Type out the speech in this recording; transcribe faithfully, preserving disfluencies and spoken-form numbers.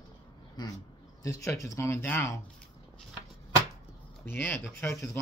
Hmm. This church is going down. Yeah, the church is going.